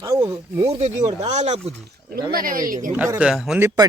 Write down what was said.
ಅವು ಮೂರ್ದು ಜೀವಡ್ ದಾಲ ಪೂಜಿ. ಅತ್ತ ಒಂದಿಪ್ಪ.